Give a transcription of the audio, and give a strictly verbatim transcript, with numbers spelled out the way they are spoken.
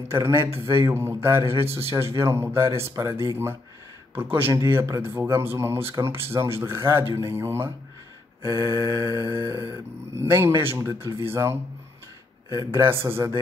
Internet veio mudar, as redes sociais vieram mudar esse paradigma, porque hoje em dia, para divulgarmos uma música, não precisamos de rádio nenhuma, eh, nem mesmo de televisão, eh, graças a Deus.